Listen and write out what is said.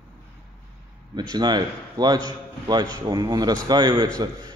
Начинает плач, плач, он раскаивается.